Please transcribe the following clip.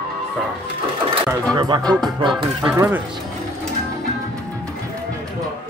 Let's go back up before I finish my Guinness.